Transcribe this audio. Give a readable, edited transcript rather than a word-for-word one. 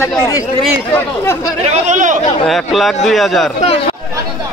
1,02,000।